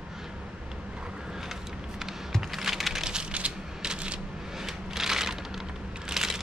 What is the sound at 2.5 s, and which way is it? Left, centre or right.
Typing, centre.